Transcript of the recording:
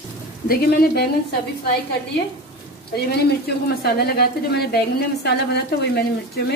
देखिए मैंने बैंगन सभी फ्राई कर लिए और ये मैंने मिर्चियों को मसाला लगाया था। जो मैंने बैंगन में मसाला भरा था वही मैंने मिर्चियों में।